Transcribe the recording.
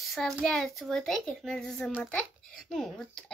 Вставляются вот этих, надо замотать. Ну, вот.